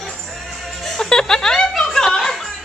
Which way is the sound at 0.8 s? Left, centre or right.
Centre.